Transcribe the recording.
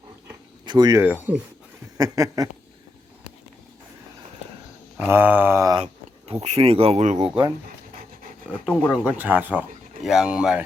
졸려요. 아, 복순이가 물고 간 동그란 건 자석, 양말.